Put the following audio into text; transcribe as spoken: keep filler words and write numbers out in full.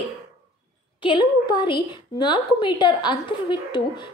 ಕೆಲವು ಬಾರಿ ನಾಲ್ಕು ಮೀಟರ್ ಅಂತರವಿಟ್ಟು.